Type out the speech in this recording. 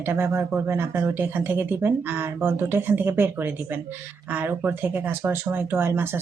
এটা ব্যবহার করবেন আপনার ওইটা এখান থেকে দিবেন, আর বল দুটো এখান থেকে বের করে দিবেন। আর উপর থেকে কাজ করার সময় একটু অয়েল মাসাজ।